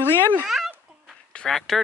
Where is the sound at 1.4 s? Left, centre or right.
Centre.